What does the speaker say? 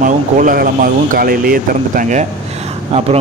கோலாகலமாகவும் காலையிலேயே திறந்துட்டாங்க. அப்புறம்.